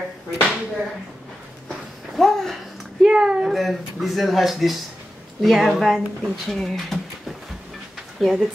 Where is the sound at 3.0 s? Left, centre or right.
Centre.